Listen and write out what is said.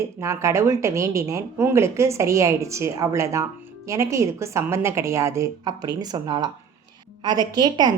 நான் கடவுள்கிட்ட வேண்டினேன், உங்களுக்கு சரியாயிடுச்சு, அவ்வளோதான், எனக்கு இதுக்கு சம்பந்தம் கிடையாது அப்படின்னு சொன்னாலாம். அதை கேட்ட அந்த